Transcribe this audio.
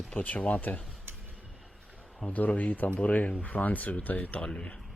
Відпочивати в дорогі табори у Францію та Італію.